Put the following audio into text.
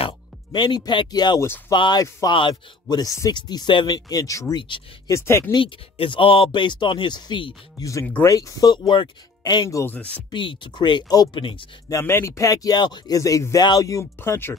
Manny Pacquiao was 5'5" with a 67-inch reach. His technique is all based on his feet, using great footwork, angles, and speed to create openings. Now, Manny Pacquiao is a volume puncher.